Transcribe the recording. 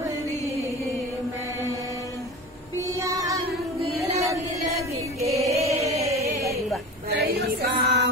में पिया अंग लग लग के। बड़ी।